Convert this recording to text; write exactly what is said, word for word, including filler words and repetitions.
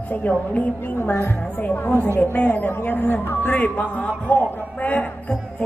สยองรีบวิ่งมาหาเสด็จพ่อเสด็จแม่นะพะยะค่ะ รีบมาหาพ่อกับแม่ ก็ส